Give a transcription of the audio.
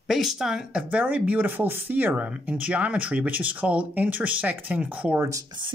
Based on a very beautiful theorem in geometry, which is called intersecting chords